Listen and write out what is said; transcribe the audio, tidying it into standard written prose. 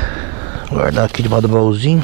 Guardar aqui debaixo do baúzinho.